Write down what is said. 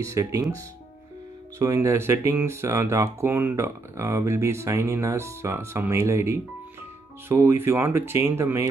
Settings. So in the settings, the account will be signed in as some mail ID. So if you want to change the mail